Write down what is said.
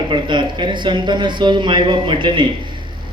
पडतात, कारण संतांना सहज मायबाप म्हटलं नाही.